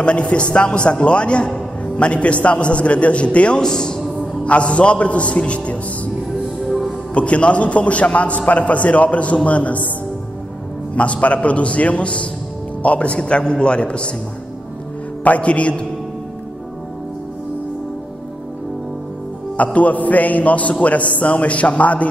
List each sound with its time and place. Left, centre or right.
0.0 s a man's voice: left
4.5 s a man's voice: left
7.2 s a man's voice: left
11.0 s a man's voice: left
15.2 s a man's voice: left
19.5 s a man's voice: left